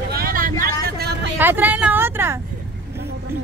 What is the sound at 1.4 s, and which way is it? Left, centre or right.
Speech, centre.